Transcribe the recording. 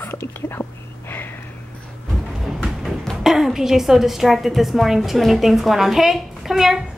Like, get away. PJ's so distracted this morning. Too many things going on. Hey, come here.